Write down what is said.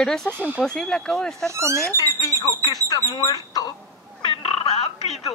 Pero eso es imposible, acabo de estar con él. Te digo que está muerto. Ven rápido.